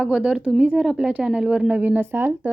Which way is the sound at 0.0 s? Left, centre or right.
Centre.